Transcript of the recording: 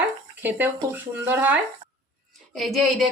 খেতেও খুব সুন্দর হয়। এই যে এই।